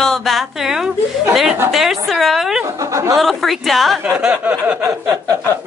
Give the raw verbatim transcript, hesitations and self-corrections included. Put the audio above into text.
Bathroom. There, there's Sarod, a little freaked out.